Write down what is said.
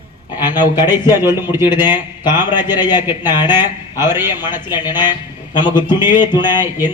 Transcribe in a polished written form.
நான் கடைசியாக சொல்லி முடிச்சுக்கிட்டேன். காமராஜர் ஐயா கட்டின அணை அவரையே மனசுல நினை, நமக்கு துணிவே துணை.